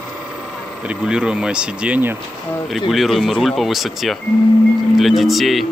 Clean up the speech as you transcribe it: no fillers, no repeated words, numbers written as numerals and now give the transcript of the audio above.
Регулируемое сиденье, регулируемый руль по высоте для детей.